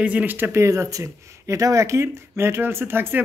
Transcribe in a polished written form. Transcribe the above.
এই জিনিসটা পেয়ে যাচ্ছেন। এটাও একই ম্যাটেরিয়ালসে থাকছে।